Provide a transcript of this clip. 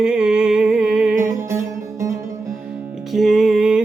İki.